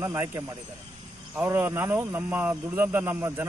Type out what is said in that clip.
ಆಯ್ಕೆ ಮಾಡಿದ್ದಾರೆ. ಅವರು ನಾನು ನಮ್ಮ ದುಡ್ದಂಥ ನಮ್ಮ ಜನ.